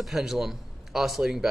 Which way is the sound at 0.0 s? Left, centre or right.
Centre.